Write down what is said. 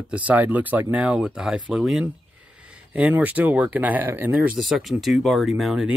The side looks like now with the HiFlo in, and we're still working. And there's the suction tube already mounted